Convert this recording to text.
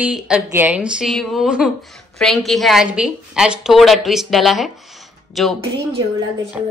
Again Shivu. Frankie है आज भी, आज थोड़ा ट्विस्ट डाला है जो ગ્રીન જેવું લાગે છે.